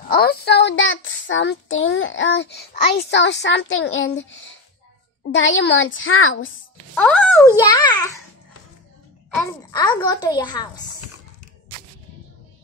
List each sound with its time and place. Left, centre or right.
0.1 s child singing: left
7.0 s a child's voice: centre
9.4 s a child's voice: centre